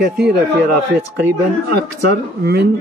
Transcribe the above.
كثيرة في رافيه، تقريبا أكثر من.